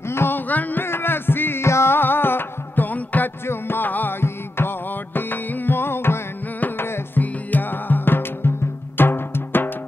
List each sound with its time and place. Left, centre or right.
0.1 s music: left
0.5 s music: left
0.8 s music: left
6.6 s music: left